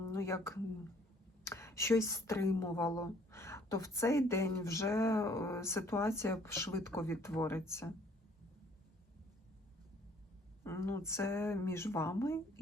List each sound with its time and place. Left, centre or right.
0.0 s a woman's voice: centre
10.6 s a woman's voice: centre